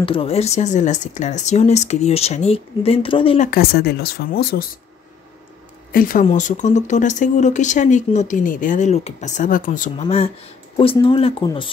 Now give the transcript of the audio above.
Controversias de las declaraciones que dio Shanik dentro de la Casa de los Famosos. El famoso conductor aseguró que Shanik no tiene idea de lo que pasaba con su mamá, pues no la conoció.